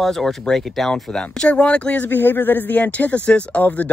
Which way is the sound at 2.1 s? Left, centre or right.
Left.